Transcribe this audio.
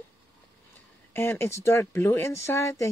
And it's dark blue inside. Then